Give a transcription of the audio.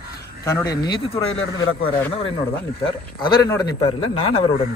தன்னுடைய நீதித்துறையிலிருந்து விலக்கு வராருன்னா அவர் என்னோட தான் நிற்பார். அவர் என்னோட நிற்பார் இல்லை, நான் அவரோட.